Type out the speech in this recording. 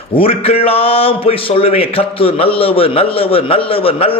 ஊருக்கெல்லாம் போய் சொல்லுவீங்க, கர்த்தர் நல்லவர், நல்லவர், நல்லவர், நல்ல.